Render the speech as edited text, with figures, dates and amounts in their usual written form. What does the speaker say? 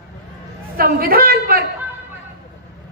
संविधान पर।